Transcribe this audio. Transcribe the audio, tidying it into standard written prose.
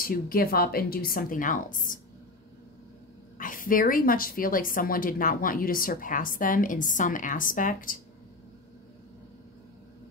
To give up and do something else. I very much feel like someone did not want you to surpass them in some aspect.